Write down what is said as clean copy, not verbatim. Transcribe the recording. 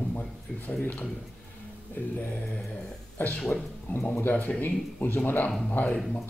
هم الفريق الأسود هم مدافعين وزملائهم هاي المنطقة.